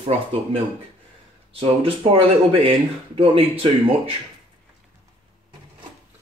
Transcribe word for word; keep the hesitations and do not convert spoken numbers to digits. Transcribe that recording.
Frothed up milk. So we'll just pour a little bit in, don't need too much.